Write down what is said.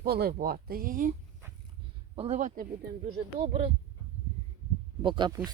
Поливати її. Поливати будемо дуже добре, бо капуста.